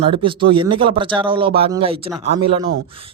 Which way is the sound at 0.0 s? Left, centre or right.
Centre.